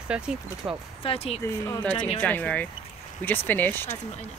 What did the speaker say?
13th or the 12th? 13th of 13th of January. We just finished. As I'm not in it.